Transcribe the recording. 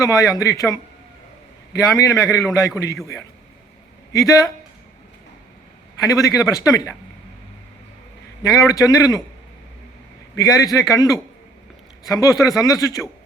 അന്തരീക്ഷം ഗ്രാമീണ മേഖലയിൽ ഉണ്ടായിക്കൊണ്ടിരിക്കുകയാണ്. ഇത് അനുവദിക്കുന്ന പ്രശ്നമില്ല. ഞങ്ങളവിടെ ചെന്നിരുന്നു, വികാരിച്ചനെ കണ്ടു, സംഭവസ്ഥലം സന്ദർശിച്ചു.